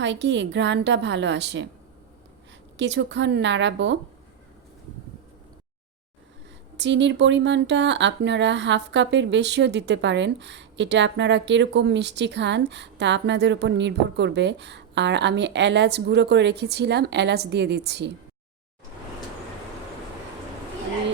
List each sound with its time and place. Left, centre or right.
0.0 s speech: right
2.7 s speech: right
6.7 s speech: right